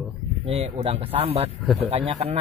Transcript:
Ini udang kesambat, makanya kena.